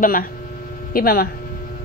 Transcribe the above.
Mama. Give mama.